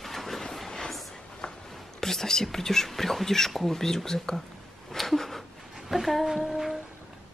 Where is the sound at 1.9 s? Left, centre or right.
Centre.